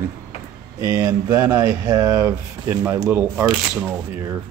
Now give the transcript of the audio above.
And then I have in my little arsenal here.